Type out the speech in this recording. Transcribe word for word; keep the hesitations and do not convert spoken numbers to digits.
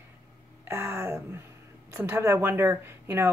Um, sometimes I wonder, you know,